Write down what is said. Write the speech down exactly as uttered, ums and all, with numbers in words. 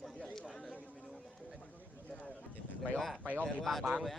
ไปออกไปออกที่ปากบาง